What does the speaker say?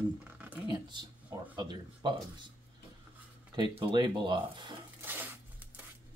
Ants or other bugs. Take the label off.